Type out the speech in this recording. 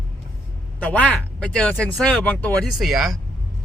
แต่ว่าไปเจอเซ็นเซอร์บางตัวที่เสีย